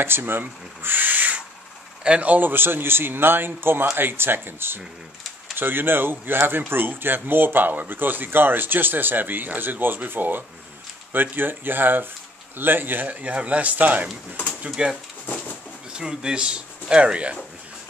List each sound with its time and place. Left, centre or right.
0.0 s speech: right
14.7 s speech: centre